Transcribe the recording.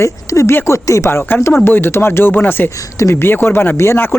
তুমি বিয়ে করতেই পারো, কারণ তোমার বৈধ, তোমার যৌবন আছে, তুমি বিয়ে করবা না, বিয়ে না।